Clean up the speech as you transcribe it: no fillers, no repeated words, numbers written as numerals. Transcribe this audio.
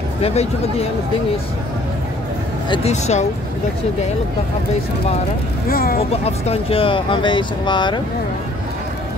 Ja, weet je wat die hele ding is? Het is zo dat ze de hele dag afwezig waren. Ja. Op een afstandje aanwezig waren. Ja.